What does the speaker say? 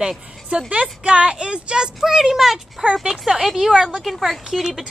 So this guy is just pretty much perfect. So if you are looking for a cutie